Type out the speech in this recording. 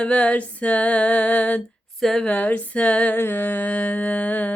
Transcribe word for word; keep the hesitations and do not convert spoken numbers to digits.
Seversen, seversen.